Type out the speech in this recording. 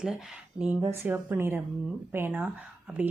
நீங்கள் சிவப்பு நிற பேனா அப்படி.